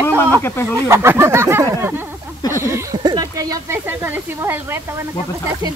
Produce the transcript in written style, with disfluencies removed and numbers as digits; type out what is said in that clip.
Pluma más que peso libre. Lo que yo pensé cuando hicimos el reto, bueno, que pesé.